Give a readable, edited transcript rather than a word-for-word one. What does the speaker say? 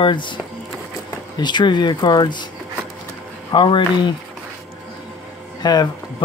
These trivia cards already have